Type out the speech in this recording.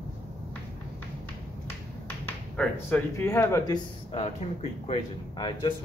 Alright, so if you have this chemical equation, I just